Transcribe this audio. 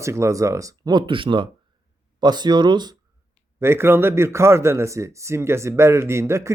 Açıklayacağız. Mod tuşuna basıyoruz ve ekranda bir kar tanesi simgesi belirdiğinde.